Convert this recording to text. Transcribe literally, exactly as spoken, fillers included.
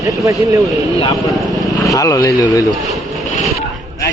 હાલો, લઈ લો, લઈ લો.